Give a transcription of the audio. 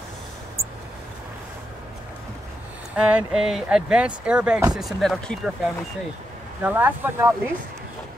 And a advanced airbag system that'll keep your family safe. Now, last but not least,